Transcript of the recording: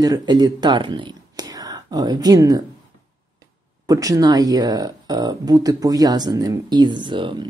Елітарний. Він починає бути пов'язаним із